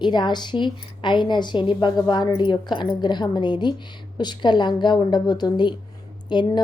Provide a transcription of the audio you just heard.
రాశి అయిన శని భగవానుడి యొక్క అనుగ్రహం అనేది పుష్కలంగా ఉండబోతుంది. ఎన్నో.